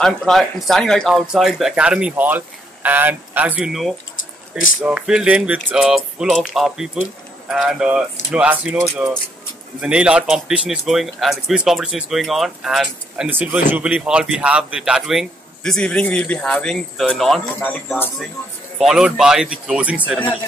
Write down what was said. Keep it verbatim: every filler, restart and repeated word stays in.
I'm, right, I'm standing right outside the Academy Hall, and as you know, it's uh, filled in with uh, full of our people. And uh, you know, as you know, the the nail art competition is going and the quiz competition is going on. And in the Silver Jubilee Hall, we have the tattooing. This evening, we'll be having the non-thematic dancing, followed by the closing ceremony.